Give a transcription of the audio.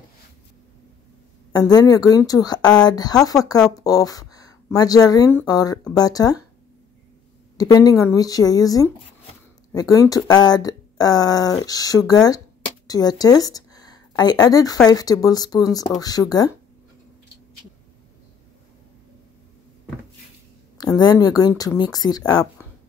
And then we're going to add half a cup of margarine or butter, depending on which you're using. We're going to add sugar to your taste. I added 5 tablespoons of sugar. And then we're going to mix it up.